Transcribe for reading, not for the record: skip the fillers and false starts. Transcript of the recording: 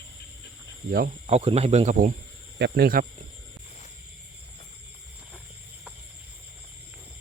เดี๋ยวเอาขึ้นมาให้เบิ่งครับผมแป๊บนึงครับ